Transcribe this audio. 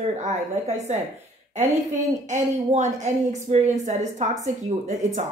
Third eye. Like I said, anything, anyone, any experience that is toxic, it's off.